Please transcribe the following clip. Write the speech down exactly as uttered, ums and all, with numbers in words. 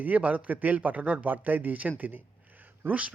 ভারতকে তেল পাঠানোর বার্তাই দিয়েছেন তিনি। রুশ।